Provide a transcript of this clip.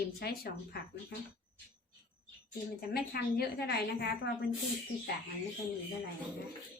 ใช้สองผักนะคะ ทีมันจะไม่ทำเยอะเท่าไหร่นะคะ เพราะพื้นที่ที่ตากมันไม่ค่อยมีเท่าไหร่นะคะ